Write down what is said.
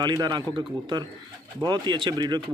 जालीदार आंखों के कबूतर, बहुत ही अच्छे ब्रीडर।